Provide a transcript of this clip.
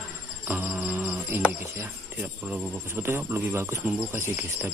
Ini guys ya, tidak perlu membuka. Sebetulnya lebih bagus membuka sih guys, tapi